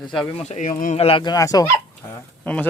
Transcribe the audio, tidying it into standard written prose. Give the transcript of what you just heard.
Sabi mo sa iyong alagang aso? Ha? Ano?